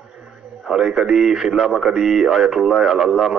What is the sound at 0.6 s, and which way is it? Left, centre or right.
Speech, centre.